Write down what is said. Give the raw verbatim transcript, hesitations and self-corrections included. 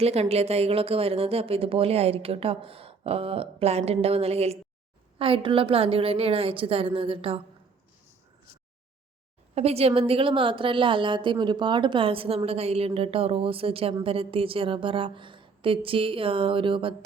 കണ്ടില്ലേ തൈകളൊക്കെ വരുന്നത്? അപ്പോൾ ഇതുപോലെ ആയിരിക്കും കേട്ടോ പ്ലാന്റ് ഉണ്ടാവുക. നല്ല ഹെൽത്ത് ആയിട്ടുള്ള പ്ലാന്റുകൾ തന്നെയാണ് അയച്ചു തരുന്നത് കേട്ടോ. അപ്പോൾ ഈ ജമന്തികൾ മാത്രമല്ല, അല്ലാത്തയും ഒരുപാട് പ്ലാന്റ്സ് നമ്മുടെ കയ്യിലുണ്ട് കേട്ടോ. റോസ്, ചെമ്പരത്തി, ചെറുപറ, തെച്ചി, ഒരു പത്ത്.